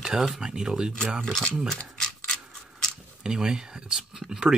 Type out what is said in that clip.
Tough, might need a lube job or something, but anyway, it's pretty.